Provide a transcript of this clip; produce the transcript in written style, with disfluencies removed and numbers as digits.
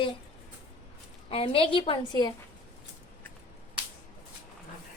Maggi પણ છે.